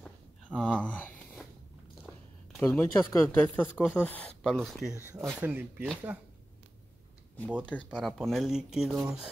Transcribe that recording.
Pues muchas de estas cosas para los que hacen limpieza. Botes para poner líquidos.